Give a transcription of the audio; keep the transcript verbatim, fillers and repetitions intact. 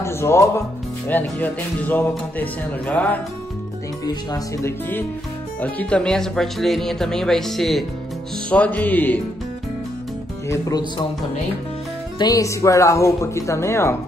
Desova, tá vendo? Aqui já tem desova acontecendo já. Já tem peixe nascido aqui. Aqui também essa prateleirinha também vai ser só de, de reprodução também. Tem esse guarda-roupa aqui também, ó.